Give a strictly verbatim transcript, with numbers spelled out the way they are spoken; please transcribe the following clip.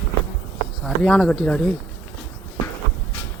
சரியான கட்டிடாடி.